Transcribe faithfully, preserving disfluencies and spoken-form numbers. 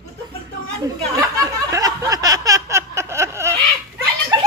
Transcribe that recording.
Butuh pentungan enggak?